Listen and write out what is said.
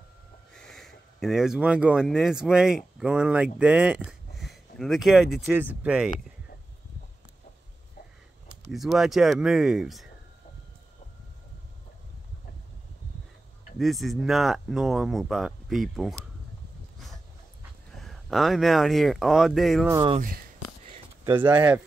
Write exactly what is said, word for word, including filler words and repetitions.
And there's one going this way, going like that. And look how it anticipates. Just watch how it moves. This is not normal, people. I'm out here all day long because I have